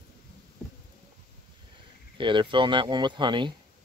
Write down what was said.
Okay, they're filling that one with honey.